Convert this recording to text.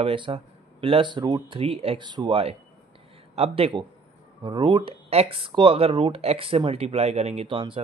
वैसा plus √3xy। अब देखो रूट एक्स को अगर रूट एक्स से मल्टीप्लाई करेंगे तो आंसर।